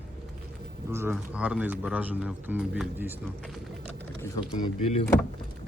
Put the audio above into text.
Дуже гарний збережений автомобіль, дійсно. Таких автомобілів.